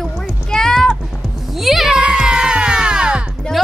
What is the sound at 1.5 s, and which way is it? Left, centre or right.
Music, centre.